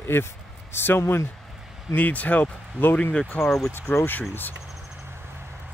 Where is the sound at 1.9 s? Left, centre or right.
Left.